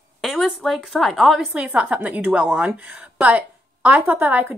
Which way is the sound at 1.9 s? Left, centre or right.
Right.